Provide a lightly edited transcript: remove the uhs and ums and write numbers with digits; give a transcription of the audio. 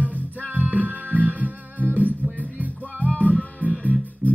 Sometimes when you quarrel.